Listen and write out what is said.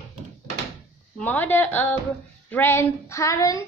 Model of grandparent.